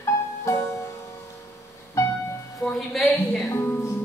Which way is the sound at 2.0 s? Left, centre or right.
Left.